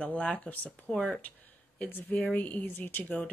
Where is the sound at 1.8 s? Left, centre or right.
Left.